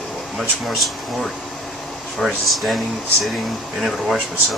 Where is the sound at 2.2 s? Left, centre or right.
Centre.